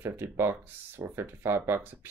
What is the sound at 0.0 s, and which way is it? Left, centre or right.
Speech, right.